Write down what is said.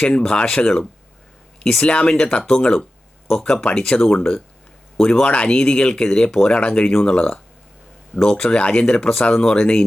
ഭാഷകളും ഇസ്ലാമിന്റെ തത്വങ്ങളും ഒക്കെ പഠിച്ചതുകൊണ്ട് ഒരുപാട് അനീതികൾക്കെതിരെ പോരാടാൻ കഴിഞ്ഞു എന്നുള്ളതാണ്. ഡോക്ടർ രാജേന്ദ്ര പ്രസാദ് എന്ന് പറയുന്ന.